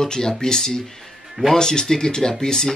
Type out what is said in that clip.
To your PC. Once you stick it to the PC,